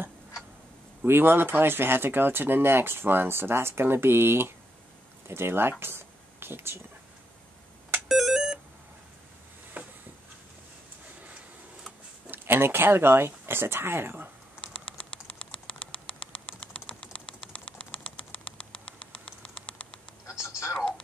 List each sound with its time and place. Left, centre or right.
1.0 s speech: right
8.1 s beep: centre
9.8 s a sound: right
12.3 s speech: right
14.6 s typing: left
20.4 s a sound: left